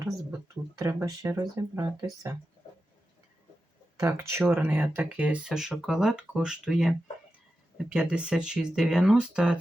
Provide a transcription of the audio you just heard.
Бо тут треба ще розібратися. Так, чорний отакий ось шоколад коштує 56,90.